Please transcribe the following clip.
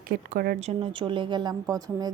Market করার জন্য চলে গেলাম। প্রথমে।